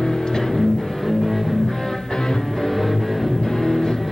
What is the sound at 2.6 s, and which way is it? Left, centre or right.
Music, centre.